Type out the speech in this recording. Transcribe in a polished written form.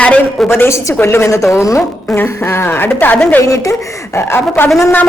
ഉപദേശിച്ചു കൊല്ലുമെന്ന് തോന്നുന്നു. അടുത്ത അതും കഴിഞ്ഞിട്ട് അപ്പൊ 11-ാമത്തെ.